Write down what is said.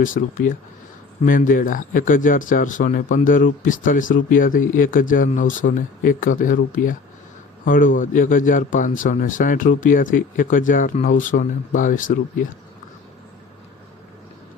રૂપિયા. મેંદરડા 1415 45 રૂપિયાથી 1971 રૂપિયા. હળવદ 1560 રૂપિયાથી 1922 રૂપિયા.